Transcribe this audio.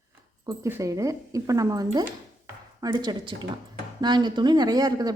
கொக்கி சைடு. இப்போ நம்ம வந்து மடிச்சடிச்சுக்கலாம். நான் இங்கே துணி நிறையா இருக்குது.